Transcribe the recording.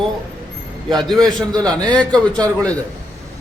ಈ ಅಧಿವೇಶನದಲ್ಲಿ ಅನೇಕ ವಿಚಾರಗಳಿದೆ.